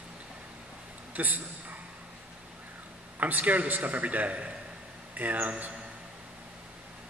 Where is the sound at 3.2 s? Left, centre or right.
Right.